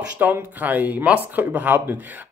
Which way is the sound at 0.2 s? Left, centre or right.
Right.